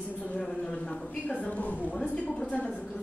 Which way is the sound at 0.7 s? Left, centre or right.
Left.